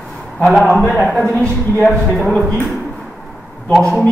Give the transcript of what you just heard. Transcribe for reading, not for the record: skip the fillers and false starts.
তাহলে আমরা একটা জিনিস ক্লিয়ার, সেটা হলো কি, দশমিক।